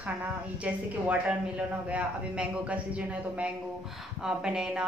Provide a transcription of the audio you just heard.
खाना, जैसे कि वाटरमेलन हो गया, अभी मैंगो का सीजन है तो मैंगो, बनाना।